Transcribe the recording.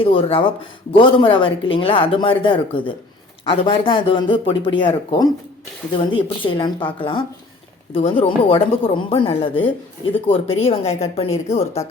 இது ஒரு ரவை, கோதுமை ரவை இருக்கு இல்லைங்களா, அது மாதிரி தான் இருக்குது. அது மாதிரி தான் இது வந்து பொடி பொடியாக இருக்கும். இது வந்து எப்படி செய்யலான்னு பார்க்கலாம். இது வந்து ரொம்ப உடம்புக்கு ரொம்ப நல்லது. இதுக்கு ஒரு பெரிய வெங்காயம் கட் பண்ணியிருக்கு, ஒரு தக்காளி.